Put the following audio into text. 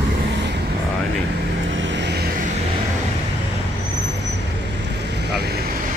Nah, ini. Kali ini.